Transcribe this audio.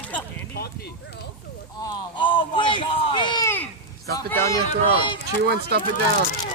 Oh my God! Stuff it down your throat. Chew and stuff it down.